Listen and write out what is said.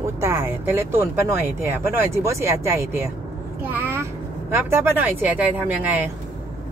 โอ้ตาย แต่ละตนป้าหน่อยแท้ ป้าหน่อยสิบ่เสียใจเตี่ย จ้า แล้วถ้าป้าหน่อยเสียใจทำยังไง